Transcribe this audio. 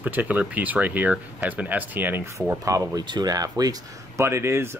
Particular piece right here has been STNing for probably 2.5 weeks, but it is